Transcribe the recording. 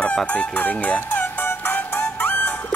Merpati giring ya.